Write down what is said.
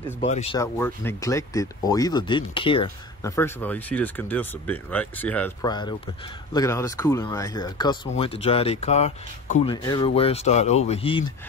This body shop work neglected or either didn't care. Now, first of all, you see this condenser bit, right? See how it's pried open? Look at all this cooling right here. A customer went to drive their car, cooling everywhere, started overheating.